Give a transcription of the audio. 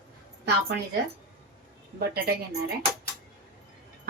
तर आपण इथं बटाटा घेणार आहे.